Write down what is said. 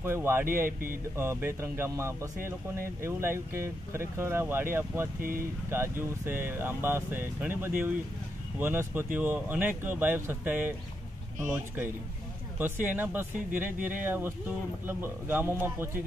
કોઈ વાડી આપી બે ત્રણ ગામમાં. પછી એ લોકોને એવું લાગ્યું કે ખરેખર આ વાડી આપવાથી કાજુ છે, આંબા છે, ઘણી બધી એવી વનસ્પતિઓ અનેક બાયફ સંસ્થાએ લોન્ચ કરી. પછી એના પછી ધીરે ધીરે આ વસ્તુ મતલબ ગામોમાં પહોંચી.